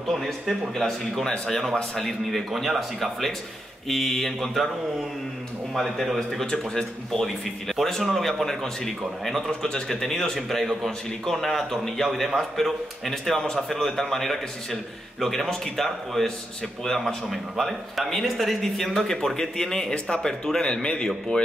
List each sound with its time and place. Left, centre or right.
0.1 s speech: centre
6.1 s speech: centre
9.5 s speech: centre